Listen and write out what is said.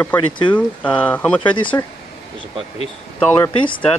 Party 2. How much are these, sir? Just a buck a piece. Dollar a piece.